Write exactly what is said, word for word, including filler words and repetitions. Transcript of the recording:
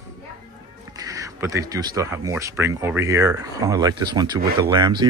But they do still have more spring over here. Oh, I like this one too with the lamb's ear.